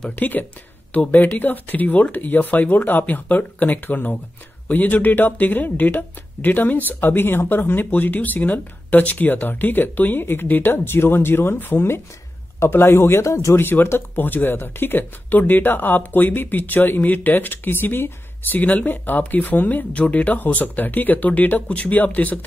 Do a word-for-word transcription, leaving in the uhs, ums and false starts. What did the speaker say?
पर, ठीक है। तो बैटरी का थ्री वोल्ट या फाइव वोल्ट आप यहाँ पर कनेक्ट करना होगा। और ये जो डेटा आप देख रहे हैं, data data means अभी यहाँ पर हमने positive signal touch किया था, ठीक है। तो ये एक data zero one zero one form में अप्लाई हो गया था जो रिसीवर तक पहुंच गया था, ठीक है। तो डेटा आप कोई भी picture, image, text किसी भी सिग्नल में आपकी फॉर्म में जो डेटा हो सकता है, ठीक है। तो डेटा कुछ भी आप दे सकते हैं।